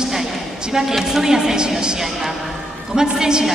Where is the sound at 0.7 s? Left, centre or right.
Centre.